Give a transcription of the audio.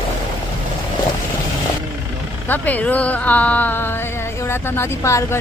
तपाईँहरू एउटा त नदी पार।